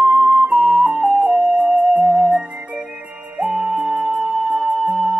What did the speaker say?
(no speech)